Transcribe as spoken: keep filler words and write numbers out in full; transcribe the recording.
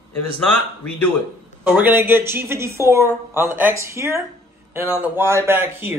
If it's not, redo it. So we're gonna get G fifty-four on the X here and on the Y back here.